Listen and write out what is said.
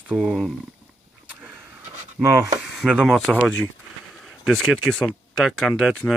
No, wiadomo, o co chodzi. Dyskietki są tak tandetne.